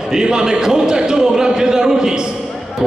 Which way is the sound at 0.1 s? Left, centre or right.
Centre.